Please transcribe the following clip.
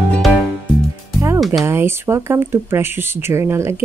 Hello guys! Welcome to Precious Journal again.